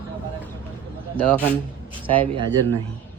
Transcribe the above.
દવાખાને સાહેબ હાજર નહીં.